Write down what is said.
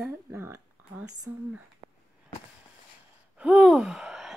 That not awesome? Whew.